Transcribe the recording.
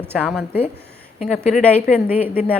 చామంతి. ఇంకా పీరియడ్ అయిపోయింది. దీన్ని.